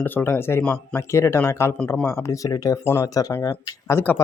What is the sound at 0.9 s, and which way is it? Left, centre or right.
Speech, left.